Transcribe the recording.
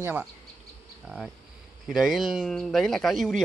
Anh em ạ. Đấy. Thì đấy là cái ưu điểm.